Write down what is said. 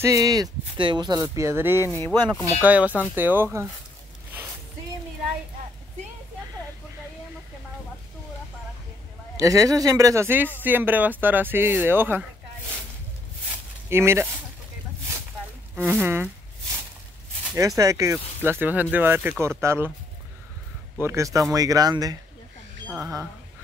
Sí, te usa el piedrín y bueno, como cae bastante hoja. Sí, mira, sí, siempre, porque ahí hemos quemado basura para que se vaya. Eso siempre es así, siempre va a estar así de hoja. Y mira. Este hay que, lastimosamente va a haber que cortarlo porque está muy grande. Ajá.